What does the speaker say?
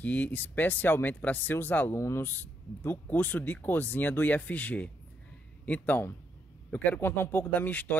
Aqui especialmente para seus alunos do curso de cozinha do IFG. Então, eu quero contar um pouco da minha história.